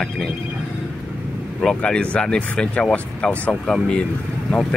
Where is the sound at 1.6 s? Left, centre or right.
Centre.